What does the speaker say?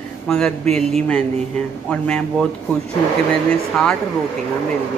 मगर बेली मैंने हैं और मैं बहुत खुश हूँ कि मैंने 60 रोटियाँ बेली।